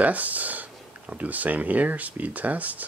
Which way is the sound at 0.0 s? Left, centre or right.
Right.